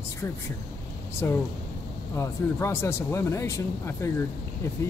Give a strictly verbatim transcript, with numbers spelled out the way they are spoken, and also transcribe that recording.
Scripture. So uh, through the process of elimination, I figured if he